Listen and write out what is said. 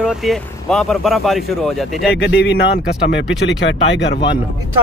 होती है वहाँ पर बर्फबारी शुरू हो जाती है। एक गड्डी भी नॉन कस्टम है, पीछे लिखा है टाइगर 1।